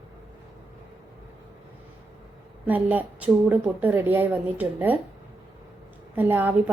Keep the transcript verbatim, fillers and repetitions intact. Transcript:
നല്ല ചൂട് പുട്ട് റെഡിയായി വന്നിട്ടുണ്ട്. നല്ല ആവി.